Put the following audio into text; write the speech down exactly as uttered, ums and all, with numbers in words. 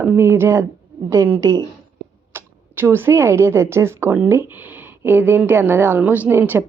మీరే అదేంటి చూసి ఐడియా తెచ్చేసుకోండి ఏదేంటి అన్నది. ఆల్మోస్ట్ నేను చెప్.